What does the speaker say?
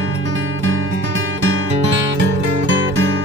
(no speech)